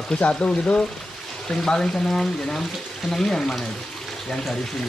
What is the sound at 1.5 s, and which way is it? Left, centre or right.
Speech, centre.